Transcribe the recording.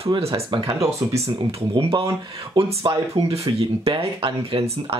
Das heißt, man kann da auch so ein bisschen um drum bauen. Und 2 Punkte für jeden Berg angrenzend an.